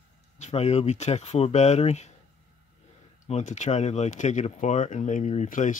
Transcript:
It's Ryobi Tech 4 battery. I want to try to like take it apart and maybe replace